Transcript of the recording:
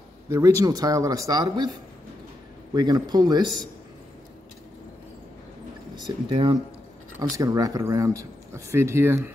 The original tail that I started with, we're going to pull this, sitting down. I'm just going to wrap it around a fid here.